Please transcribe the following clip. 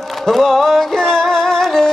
Gel.